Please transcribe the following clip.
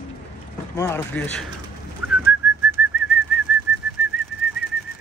ما اعرف ليش.